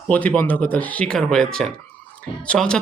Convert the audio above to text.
প্রতিবন্ধকতার শিকার হয়েছেন।